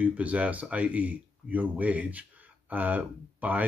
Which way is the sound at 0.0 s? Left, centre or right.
Right.